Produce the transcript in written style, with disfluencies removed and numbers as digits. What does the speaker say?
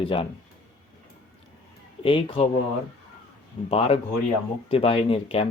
যান। এই খবর বারঘোরিয়া মুক্তিবাহিনীর ক্যাম্পে।